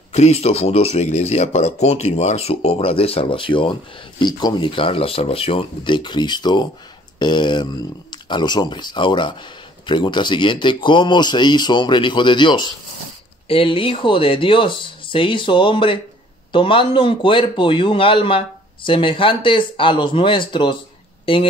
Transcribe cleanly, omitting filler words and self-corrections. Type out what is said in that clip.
Cristo fundó su iglesia para continuar su obra de salvación y comunicar la salvación de Cristo a los hombres. Ahora, pregunta siguiente, ¿cómo se hizo hombre el Hijo de Dios? El Hijo de Dios se hizo hombre, tomando un cuerpo y un alma semejantes a los nuestros. En